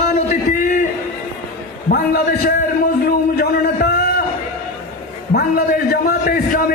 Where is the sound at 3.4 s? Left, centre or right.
Left.